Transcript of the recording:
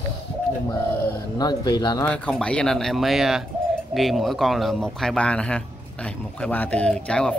Nhưng mà nó vì là nó 07 cho nên em mới ghi mỗi con là 123 nè ha. Đây 123 từ trái qua.